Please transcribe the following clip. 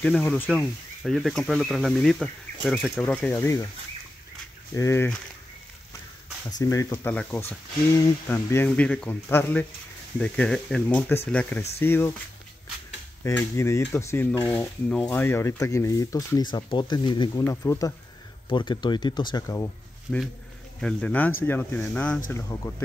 Tiene solución. Ayer te compré otras laminitas, pero se quebró aquella viga. Así merito está la cosa. Y también, mire, contarle de que el monte se le ha crecido. Guineitos sí, no hay ahorita guineitos, ni zapotes, ni ninguna fruta, porque toditito se acabó. Mire, el de Nance ya no tiene Nance, los jocotes.